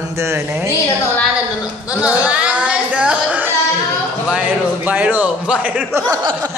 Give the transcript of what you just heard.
London, eh? Ni Nonok London, Nonok London. Viral, viral, viral.